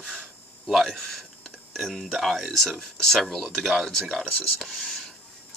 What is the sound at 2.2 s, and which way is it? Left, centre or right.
Speech, centre.